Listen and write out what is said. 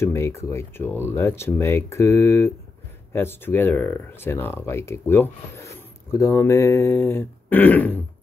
Make가 있죠. Let's make hats together. 세나가 있겠고요. 그 다음에.